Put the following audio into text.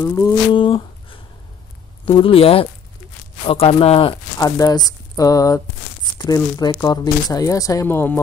Lalu tunggu dulu ya, karena ada screen recording saya mau.